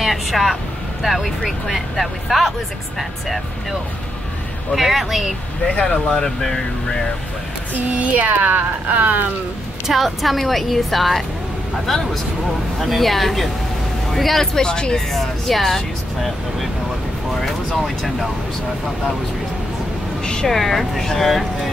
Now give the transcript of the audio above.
Plant shop that we frequent that we thought was expensive. No. Well, apparently they had a lot of very rare plants. Yeah. Tell me what you thought. I thought it was cool. I mean, we got a Swiss cheese. Swiss cheese plant that we've been looking for. It was only $10, so I thought that was reasonable. Sure. But they had